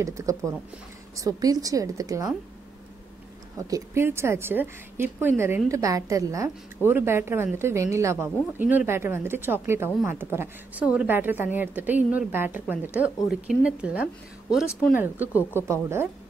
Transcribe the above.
எடுத்துக்க போகிறோம். ஸோ பிரித்து எடுத்துக்கலாம். ஓகே, பிரிச்சாச்சு. இப்போ இந்த ரெண்டு பேட்டரில் ஒரு பேட்டரை வந்துட்டு வெண்ணிலாவாகவும் இன்னொரு பேட்டரை வந்துட்டு சாக்லேட்டாகவும் மாற்ற போகிறேன். ஸோ ஒரு பேட்டரை தனியாக எடுத்துகிட்டு இன்னொரு பேட்டருக்கு வந்துட்டு ஒரு கிண்ணத்தில் ஒரு ஸ்பூன் அளவுக்கு கோகோ பவுடர்,